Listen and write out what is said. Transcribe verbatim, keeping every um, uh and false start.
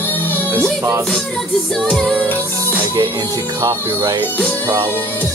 Let's pause this before I get into copyright problems.